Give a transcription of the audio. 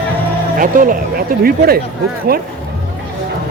এত এত ভিড় পড়ে ভোগ খাওয়ার।